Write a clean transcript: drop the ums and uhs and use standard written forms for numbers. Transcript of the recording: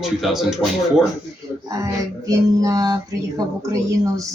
2024. Він приїхав в Україну з